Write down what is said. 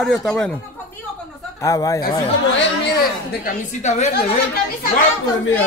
Está bueno. Conmigo, con nosotros. Ah, vaya, vaya. Así como él, mire, de camisita verde, ve. Guapo, mira.